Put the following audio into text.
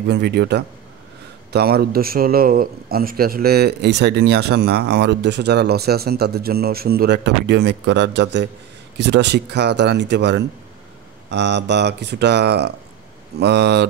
দেখবেন ভিডিওটা। তো আমার উদ্দেশ্য হলো মানুষকে আসলে এই সাইডে নিয়ে আসার না, আমার উদ্দেশ্য যারা লসে আছেন তাদের জন্য সুন্দর একটা ভিডিও মেক করার, যাতে কিছুটা শিক্ষা তারা নিতে পারেন বা কিছুটা।